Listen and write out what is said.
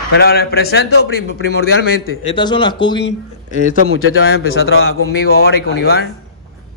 Pero les presento primordialmente. Estas son las cooking. Estas muchachas van a empezar a trabajar conmigo ahora y con Iván.